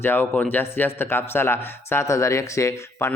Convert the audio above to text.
आवक होऊन जास्तीत जास्त कापसाला 7150.